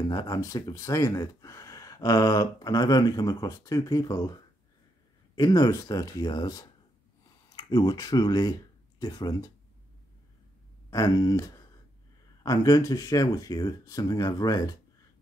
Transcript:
That, I'm sick of saying it. And I've only come across two people in those 30 years who were truly different. And I'm going to share with you something I've read.